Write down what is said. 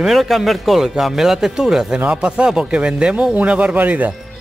Primero cambia el color, cambia la textura, se nos ha pasado porque vendemos una barbaridad.